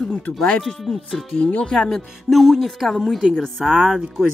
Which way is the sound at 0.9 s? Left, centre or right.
Centre.